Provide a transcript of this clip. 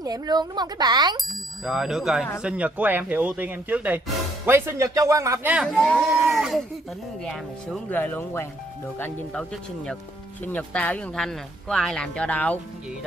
Nhiệm luôn đúng không các bạn? Rồi được rồi, sinh nhật của em thì ưu tiên em trước đi. Quay sinh nhật cho Quang Mập nha. Tính ra mày sướng ghê luôn Quang, được anh Vinh tổ chức sinh nhật. Sinh nhật tao với thằng Thanh nè, có ai làm cho đâu. Gì.